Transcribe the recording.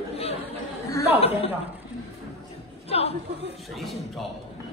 赵先生。赵。谁姓赵啊？